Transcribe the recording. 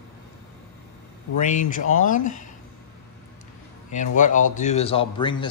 Range on. And what I'll do is I'll bring this